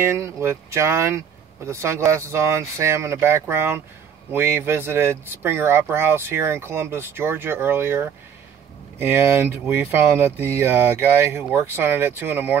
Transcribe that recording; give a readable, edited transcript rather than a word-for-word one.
With John with the sunglasses on, Sam in the background. We visited Springer Opera House here in Columbus, Georgia earlier, and we found that the guy who works on it at 2 in the morning.